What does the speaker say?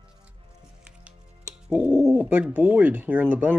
Oh, big Boyd, you're in the bin,